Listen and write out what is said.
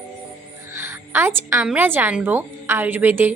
আজ আমরা জানব আয়ুর্বেদের।